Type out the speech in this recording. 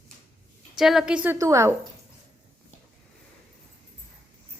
ચલો કિશુ, તું આવો.